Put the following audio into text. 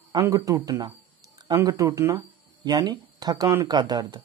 अंग टूटना, अंग टूटना यानी थकान का दर्द।